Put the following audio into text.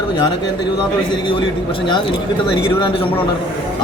ഞാനൊക്കെ എന്റെ 20-ാമത്തെ വയസ്സിൽ എനിക്ക് ജോലി കിട്ടി. പക്ഷേ എനിക്ക് കിട്ടുന്ന എനിക്ക് 20,000 ശമ്പളം ഉണ്ടായിരുന്നു.